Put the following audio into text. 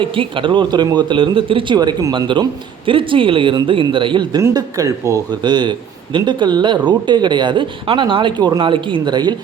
கடலூர் துறைமுகத்திலிருந்து திருச்சி வரைக்கும் வந்துடும். திருச்சியிலிருந்து இந்த ரயில் திண்டுக்கல் போகுது. திண்டுக்கல்லில் ரூட்டே கிடையாது. ஆனால் நாளைக்கு ஒரு நாளைக்கு இந்த ரயில்.